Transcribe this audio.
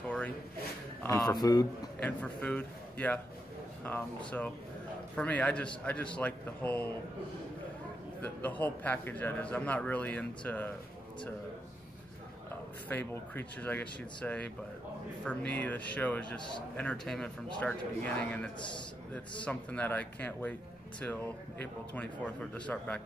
And for food. And for food, yeah. So for me, I just like the whole package that is. I'm not really into fabled creatures, I guess you'd say, but for me, the show is just entertainment from start to beginning, and it's something that I can't wait till April 24th for it to start back.